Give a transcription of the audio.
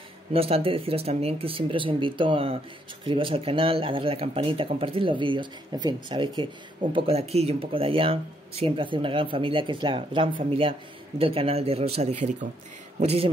No obstante, deciros también que siempre os invito a suscribiros al canal, a darle a la campanita, a compartir los vídeos. En fin, sabéis que un poco de aquí y un poco de allá siempre hace una gran familia, que es la gran familia del canal de Rosa de Jericó. Muchísimas